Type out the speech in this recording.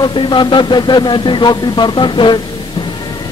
Y mandantes de mendigos y farsantes.